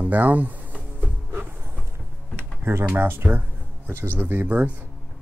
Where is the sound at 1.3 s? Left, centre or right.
Right.